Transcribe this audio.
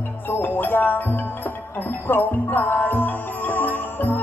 สู่ยัง พรงไพร